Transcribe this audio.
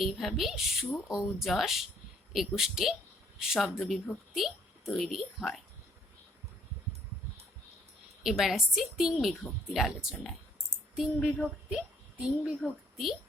এইভাবে সু ঔ যশ 21টি শব্দ বিভক্তি তৈরি হয়। এবার আসছি তিং বিভক্তির আলোচনায়। তিং বিভক্তি।